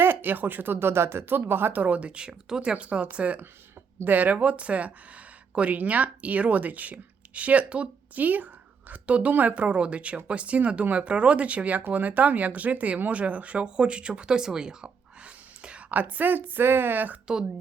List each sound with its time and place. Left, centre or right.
0.0 s speech: right
1.8 s a woman's voice: right
15.9 s a woman's voice: right